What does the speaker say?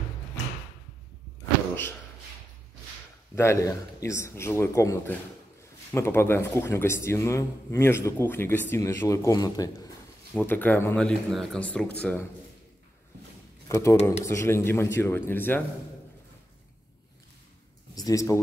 Хорош. Далее из жилой комнаты мы попадаем в кухню-гостиную. Между кухней, гостиной и жилой комнатой вот такая монолитная конструкция, которую, к сожалению, демонтировать нельзя. Здесь